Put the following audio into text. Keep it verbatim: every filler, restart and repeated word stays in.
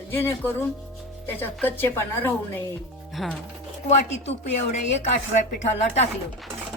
जेणेकरून त्याच्यात कच्चेपणा राहू नये. हा. एक वाटी तूप एवढ्या एक आठव्या पिठाला टाकलं.